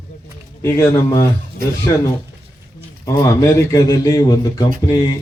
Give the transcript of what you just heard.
ಈಗ ನಮ್ಮ ದರ್ಶನ್ ಅವ ಅಮೇರಿಕಾದಲ್ಲಿ ಒಂದು ಕಂಪ್ನಿ.